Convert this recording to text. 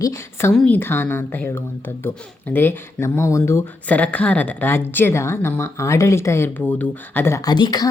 ಸಂವಿಧಾನ ಅಂತ ಹೇಳುವಂಥದ್ದು. ಅಂದರೆ ನಮ್ಮ ಒಂದು ಸರಕಾರದ, ರಾಜ್ಯದ ನಮ್ಮ ಆಡಳಿತ ಇರ್ಬೋದು, ಅದರ ಅಧಿಕಾರ.